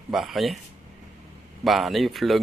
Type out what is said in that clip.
បាទឃើញទេបាទនេះភ្លើង។